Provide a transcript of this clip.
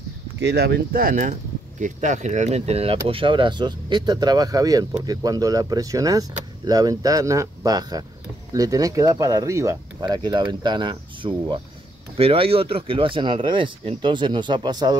Que la ventana, que está generalmente en el apoyabrazos, esta trabaja bien porque cuando la presionás, la ventana baja. Le tenés que dar para arriba para que la ventana suba. Pero hay otros que lo hacen al revés. Entonces nos ha pasado.